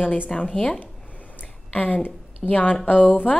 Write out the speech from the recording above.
Is down here, and yarn over.